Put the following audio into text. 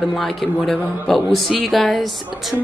And like and whatever. But we'll see you guys tomorrow.